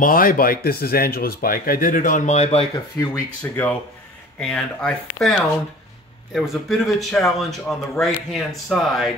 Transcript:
My bike, this is Angela's bike. I did it on my bike a few weeks ago, and I found it was a bit of a challenge on the right-hand side.